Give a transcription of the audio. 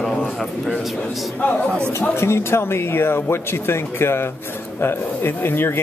All have prepared us for this. Can you tell me what you think in your game?